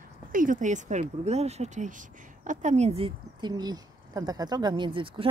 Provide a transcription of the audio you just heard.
No i tutaj jest Velburg, dalsza część, a tam między tymi, tam taka droga między wzgórzami.